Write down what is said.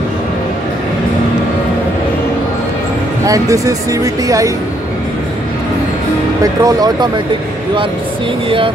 And this is CVTI petrol automatic you are seeing here.